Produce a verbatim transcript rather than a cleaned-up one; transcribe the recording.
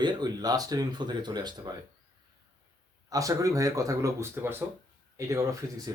বইয়ের ওই লাস্টের ইনফো থেকে চলে আসতে পারে। আশা করি ভাইয়ের কথাগুলো বুঝতে পারছো। এইটাকে আমরা ফিজিক্সের।